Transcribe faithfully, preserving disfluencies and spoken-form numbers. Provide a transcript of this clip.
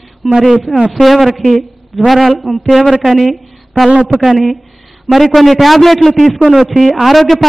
మరి ఫీవర్కి, జ్వరాలు ఫీవర్ కానీ తలనొప్పి కానీ మరి కొన్ని ట్యాబ్లెట్లు తీసుకొని వచ్చి ఆరోగ్య.